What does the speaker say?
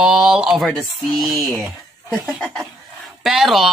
Over the sea. Pero,